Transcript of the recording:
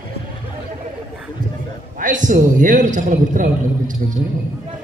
Voice ఏమేమి చెప్పాలో గుర్తు రావట్లేదు కొంచెం కొంచెం.